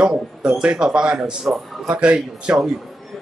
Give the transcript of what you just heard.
用我们的这一套方案的时候，它可以有效率。